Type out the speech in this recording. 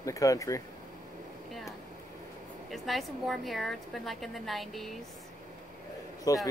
The country. Yeah. It's nice and warm here. It's been like in the 90s. It's supposed to be.